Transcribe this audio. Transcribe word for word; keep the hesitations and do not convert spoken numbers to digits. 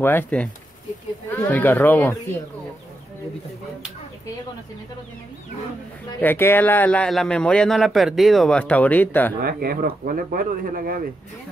Este. El garrobo. Es que el conocimiento lo tiene bien. Es que la, la, la memoria no la ha perdido hasta ahorita. No, es que es froscol es bueno, dije la Gaby.